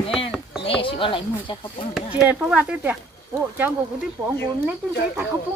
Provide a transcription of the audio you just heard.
Nè, chỉ có lấy mua cho không bông. Chị phô ba tiếp tiệt. Ủa, cho cô cũng tiếp bọn cô nè cũng thấy ta không.